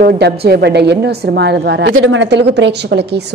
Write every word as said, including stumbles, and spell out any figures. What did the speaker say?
Dub చేయబడ్డ ఎన్నో సినిమాల ద్వారా ఇతడు మన తెలుగు ప్రేక్షకులకి.